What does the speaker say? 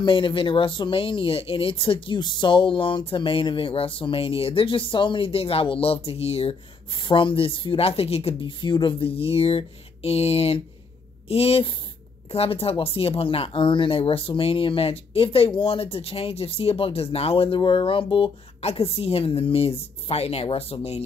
Main event at WrestleMania, and it took you so long to main event WrestleMania. There's just so many things I would love to hear from this feud. I think it could be feud of the year. And if, because I've been talking about CM Punk not earning a WrestleMania match, if they wanted to change, if CM Punk does not win the Royal Rumble, I could see him and The Miz fighting at WrestleMania.